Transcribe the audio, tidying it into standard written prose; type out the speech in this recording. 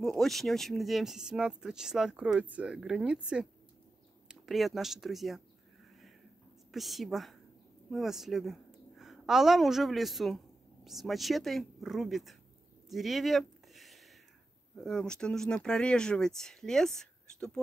Мы очень-очень надеемся, 17 числа откроются границы. Привет, наши друзья. Спасибо. Мы вас любим. Алам уже в лесу. С мачете рубит деревья. Потому что нужно прореживать лес, чтобы